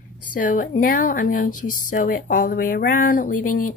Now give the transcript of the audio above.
So now I'm going to sew it all the way around, leaving it